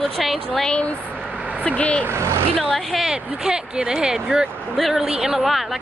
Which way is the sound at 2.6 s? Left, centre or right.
Centre.